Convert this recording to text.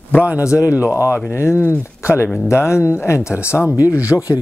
Brian Azzarello abinin kaleminden enteresan bir Joker.